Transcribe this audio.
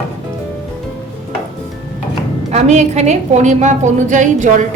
আমি এখানে পরিমাপ অনুযায়ী জলটা